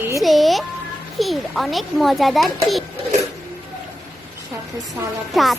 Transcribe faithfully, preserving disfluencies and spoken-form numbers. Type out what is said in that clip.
সে ক্ষীর, অনেক মজাদার ক্ষীর। সাথে সালাদ।